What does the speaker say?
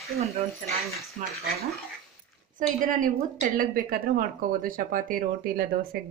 ಒಂದು ರೌಂಡ್ ಚೆನ್ನಾಗಿ ಮಿಕ್ಸ್ ಮಾಡ್ಕೊಳ್ಳೋಣ. ಸೊ ಇದನ್ನು ನೀವು ತೆಳ್ಳಗೆ ಬೇಕಾದರೂ ಮಾಡ್ಕೋಬೋದು, ಚಪಾತಿ, ರೋಟಿ ಇಲ್ಲ ದೋಸೆಗೆ.